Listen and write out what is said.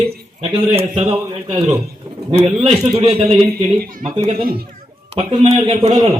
ಯಾಕಂದ್ರೆ ಸರ್ ಅವಾಗ ಹೇಳ್ತಾ ಇದ್ರು, ನೀವೆಲ್ಲ ಇಷ್ಟು ದುಡಿಯೋದೆಲ್ಲ ಏನ್ ಕೇಳಿ, ಮಕ್ಕಳಿಗೆ ತಾನೆ, ಪಕ್ಕದ ಮನೆಯವ್ರಿಗೆ ಯಾರು ಕೊಡೋಲ್ಲ.